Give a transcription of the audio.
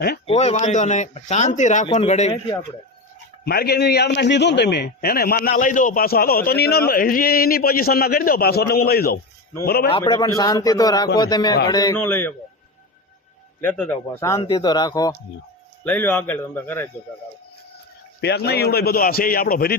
હે? કોઈ વાંધો નહીં, શાંતિ રાખો ને ઘડીક. આપણે માર્કેટિંગ યાર્ડમાં લીધું ને તમે, એને મારે ના લઈ જાઓ પાછો. હાલો તો એની પોઝિશનમાં કરી દો પાછો, એટલે હું લઈ જાઉં, બરોબર? આપણે પણ શાંતિ તો રાખો તમે ઘડીક. નો લઈ શકો, લેતો જાઓ પાછો. શાંતિ તો રાખો. લઈ લો આગળ, તમે કરાવી દો કાકા. પેક નહીં, એવડો બધો આ છે એ આપણો ભરી.